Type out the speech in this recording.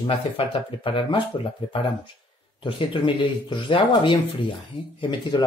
Si me hace falta preparar más, pues la preparamos. 200 mililitros de agua bien fría, ¿eh? He metido la